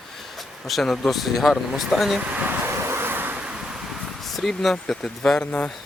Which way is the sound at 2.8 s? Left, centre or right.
Right.